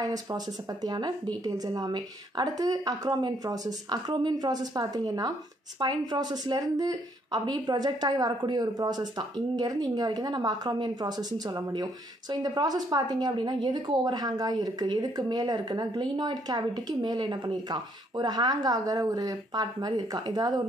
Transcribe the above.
Spinach ப்ராசஸை பற்றியான details எல்லாமே. அடுத்து acromion process. Acromion process பார்த்தீங்கன்னா ஸ்பைன் ப்ராசஸ்லேருந்து அப்படியே ப்ரொஜெக்ட் ஆகி வரக்கூடிய ஒரு ப்ராசஸ் தான். இங்கேருந்து இங்கே வரைக்கும் தான் நம்ம அக்ரோமியன் ப்ராசஸ்ன்னு சொல்ல முடியும். ஸோ இந்த ப்ராசஸ் பார்த்தீங்க அப்படின்னா எதுக்கு ஓவர் ஹேங் ஆகி இருக்குது, எதுக்கு மேலே இருக்குன்னா கிளீனாய்ட் கேவிட்டிக்கு மேலே என்ன பண்ணியிருக்கான், ஒரு ஹேங் ஆகிற ஒரு பார்ட் மாதிரி இருக்கான். ஏதாவது ஒரு